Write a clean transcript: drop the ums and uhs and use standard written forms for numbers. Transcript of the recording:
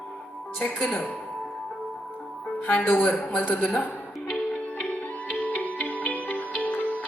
ಚೆಕ್ನು hand over ಮಲ್ತೊಂದುಲ್ಲ.